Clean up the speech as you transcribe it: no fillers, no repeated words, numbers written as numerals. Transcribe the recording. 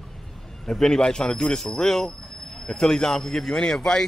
If anybody trying to do this for real, if Philly Dom can give you any advice.